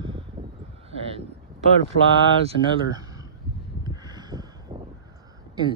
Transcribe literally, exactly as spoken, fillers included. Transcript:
And butterflies and other